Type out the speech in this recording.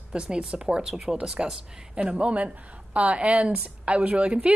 This needs supports, which we'll discuss in a moment. And I was really confused.